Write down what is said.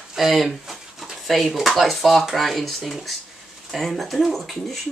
Fable, like Far Cry Instincts. I don't know what the condition.